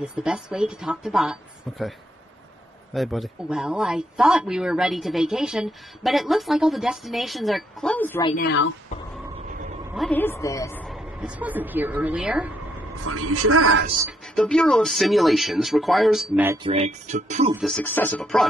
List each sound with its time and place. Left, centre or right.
0.1 s speech: centre
8.4 s speech: left
9.9 s speech: centre
13.0 s a woman's voice: right
13.9 s speech: centre
16.6 s speech: centre
17.6 s speech: centre